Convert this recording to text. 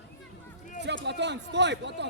Все, Платон, стой, Платон.